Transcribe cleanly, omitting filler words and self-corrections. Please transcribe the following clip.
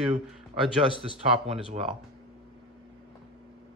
To adjust this top one as well.